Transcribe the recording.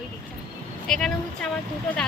ওই দিকটা। এখানে হচ্ছে আমার দুটো দাদা।